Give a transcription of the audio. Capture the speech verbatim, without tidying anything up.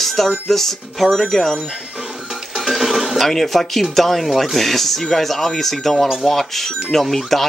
Start this part again. I mean, if I keep dying like this, you guys obviously don't want to watch, you know, me die.